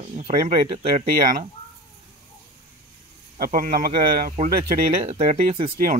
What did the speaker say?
Frame rate 30 ആണ്. അപ്പം നമുക്ക് ഫുൾ HDയിൽ 30 60.